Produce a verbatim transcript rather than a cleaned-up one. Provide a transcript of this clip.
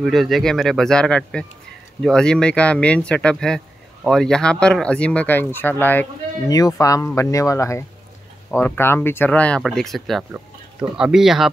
Videos देखे मेरे बाज़ार घाट पे, जो अजीम भाई का मेन सेटअप है। और यहाँ पर अजीम भाई का इंशाल्लाह एक न्यू फार्म बनने वाला है और काम भी चल रहा है, यहाँ पर देख सकते हैं आप लोग। तो अभी यहाँ।